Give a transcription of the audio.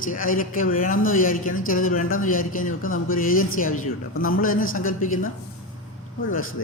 അതിലൊക്കെ വേണമെന്ന് വിചാരിക്കാനും ചിലത് വേണ്ടെന്ന് വിചാരിക്കാനും ഒക്കെ നമുക്കൊരു ഏജൻസി ആവശ്യമുണ്ട്. അപ്പം നമ്മൾ തന്നെ സങ്കല്പിക്കുന്ന ഒരു വസ്തുത.